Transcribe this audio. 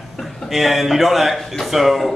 And you don't act so.